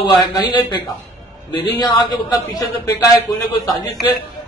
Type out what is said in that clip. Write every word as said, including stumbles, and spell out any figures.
हुआ है, कहीं नहीं फेंका। मेरे यहाँ आके उतना पीछे से फेंका है, कोई ना कोई साजिश से।